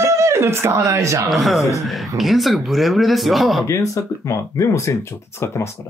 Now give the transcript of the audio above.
ルの使わないじゃん。原作ブレブレですよ。原作、まあ、ネモ船長って使ってますから。